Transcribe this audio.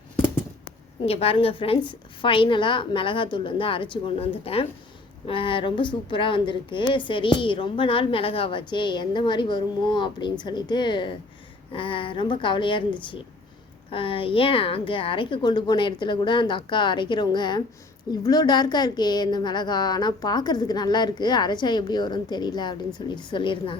இங்கே பாருங்கள் ஃப்ரெண்ட்ஸ், ஃபைனலாக மிளகாத்தூள் வந்து அரைச்சி கொண்டு வந்துட்டேன். ரொம்ப சூப்பராக வந்திருக்கு. சரி, ரொம்ப நாள் மிளகாவாச்சே, எந்த மாதிரி வருமோ அப்படின்னு சொல்லிட்டு ரொம்ப கவலையாக இருந்துச்சு. ஏன் அங்கே அரைக்க கொண்டு போன இடத்துல கூட அந்த அக்கா அரைக்கிறவங்க, இவ்வளோ டார்க்காக இருக்கே இந்த மிளகா, ஆனால் பார்க்குறதுக்கு நல்லா இருக்குது, அரைச்சா எப்படி வரும்னு தெரியல அப்படின்னு சொல்லிட்டு சொல்லியிருந்தாங்க.